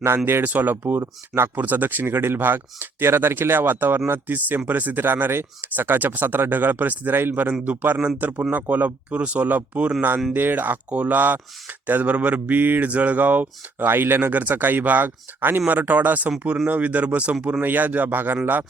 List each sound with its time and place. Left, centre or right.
0.4 s speech: right
13.8 s speech: right
17.6 s speech: right